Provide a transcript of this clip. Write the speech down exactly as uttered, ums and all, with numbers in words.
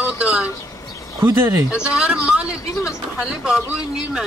Ku derê? Ez herim malê bînim ez mahallê baboyê nû me.